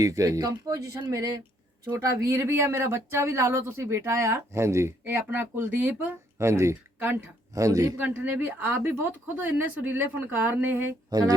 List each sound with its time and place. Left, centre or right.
0.0 s speech: right
2.0 s speech: right
5.8 s speech: centre
6.4 s speech: right
7.5 s speech: right
7.9 s speech: right
11.1 s speech: right